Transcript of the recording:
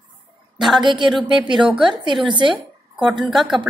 धागे के रूप में पिरोकर फिर उनसे कॉटन का कपड़ा।